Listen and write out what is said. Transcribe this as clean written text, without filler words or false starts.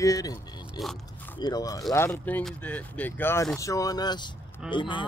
And you know, a lot of things that God is showing us. Amen.